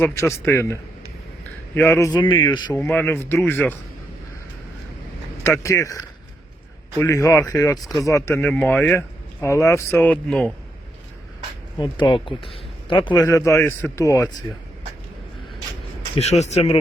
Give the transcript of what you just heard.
Запчастини. Я розумію, що у мене в друзях таких олігархів, як сказати, немає, але все одно. Отак от. Так виглядає ситуація. І що з цим робити?